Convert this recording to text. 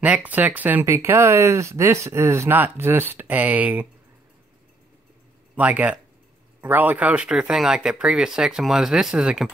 Next section, because this is not just a roller coaster thing like that previous section was. This is a